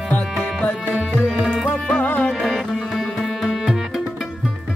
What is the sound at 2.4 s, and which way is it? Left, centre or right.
Music, centre.